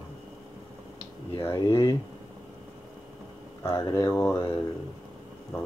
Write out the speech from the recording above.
Y ahí agrego el